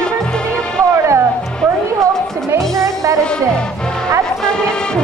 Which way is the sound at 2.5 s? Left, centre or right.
Right.